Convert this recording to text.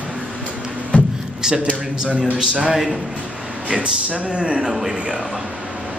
Except everything's on the other side. It's 7 and away we go.